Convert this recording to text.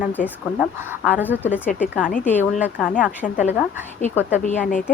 చేసుకుంటాం. ఆ రోజు తులసి చెట్టుకి కానీ దేవుళ్ళకి కానీ అక్షంతలుగా ఈ కొత్త బియ్యాన్ని అయితే.